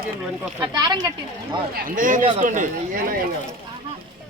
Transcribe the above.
దారం కట్టింది. ఏం కాదు.